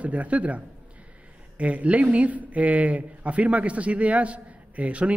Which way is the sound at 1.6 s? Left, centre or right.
Right.